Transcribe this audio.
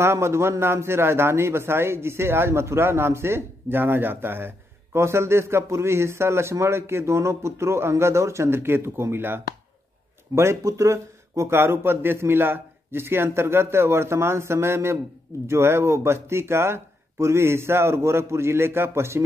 वहां मधुबन नाम से राजधानी बसाई, जिसे आज मथुरा नाम से जाना जाता है। कौशल देश का पूर्वी हिस्सा लक्ष्मण के दोनों पुत्रों अंगद और चंद्रकेतु को मिला। बड़े पुत्र को कारूपद देश मिला, जिसके अंतर्गत वर्तमान समय में जो है वो बस्ती का पूर्वी हिस्सा और गोरखपुर जिले का पश्चिमी।